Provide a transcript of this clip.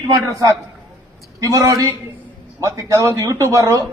ಮಾಡಿದ್ರೆ ಸಾಕು. ತಿಮರೋಡಿ ಮತ್ತೆ ಕೆಲವೊಂದು ಯೂಟ್ಯೂಬರು.